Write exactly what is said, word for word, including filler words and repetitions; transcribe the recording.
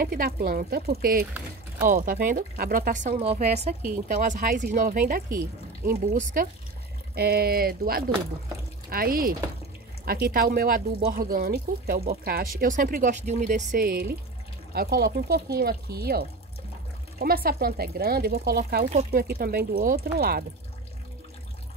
Da planta, porque, ó, tá vendo? A brotação nova é essa aqui. Então, as raízes novas vêm daqui, em busca é, do adubo. Aí, aqui tá o meu adubo orgânico, que é o bokashi. Eu sempre gosto de umedecer ele. Aí, eu coloco um pouquinho aqui, ó. Como essa planta é grande, eu vou colocar um pouquinho aqui também do outro lado.